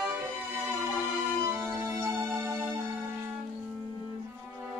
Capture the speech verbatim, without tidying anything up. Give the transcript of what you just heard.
(no speech)